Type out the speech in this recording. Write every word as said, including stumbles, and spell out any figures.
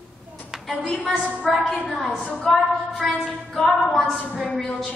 And we must recognize. So God, friends, God wants to bring real change.